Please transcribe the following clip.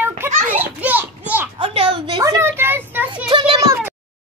Cut the yeah. Oh no, this. Oh no, there's Turn them off.